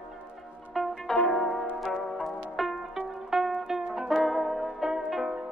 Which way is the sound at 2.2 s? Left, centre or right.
Centre.